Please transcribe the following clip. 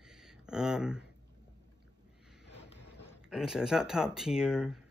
Like I said, it's not top tier.